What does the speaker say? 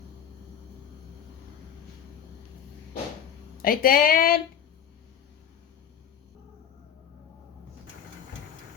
Ay, Ten!